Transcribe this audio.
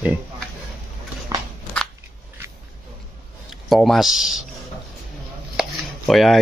Thomas. Oh ya.